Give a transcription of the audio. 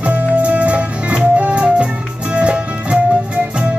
(no speech)